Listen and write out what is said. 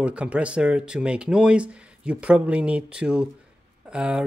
compressor to make noise, you probably need to